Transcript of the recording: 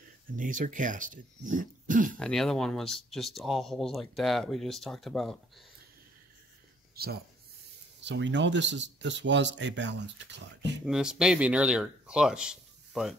And these are casted. And the other one was just all holes like that we just talked about. So we know this was a balanced clutch. And this may be an earlier clutch, but.